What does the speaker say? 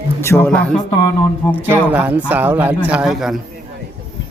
โชว์หลาน สตนนท์พงแก้ว โชว์หลานสาวหลานชายก่อน